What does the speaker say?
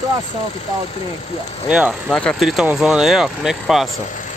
Situação que tá o trem aqui, ó. Aí, ó, na Tritãozona aí, ó, como é que passa.